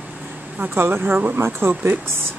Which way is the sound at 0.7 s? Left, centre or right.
Right.